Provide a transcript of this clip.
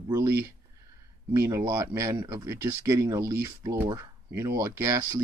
Really mean a lot, man, of it just getting a leaf blower, you know, a gas